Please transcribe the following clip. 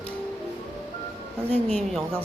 선생님 영상.